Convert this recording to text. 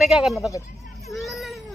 क्या करना था फिर?